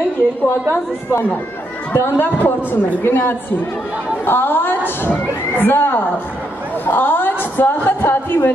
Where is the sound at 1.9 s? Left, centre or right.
Left.